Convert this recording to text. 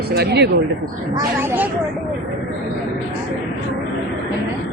വലിയ gold fish. വലിയ gold.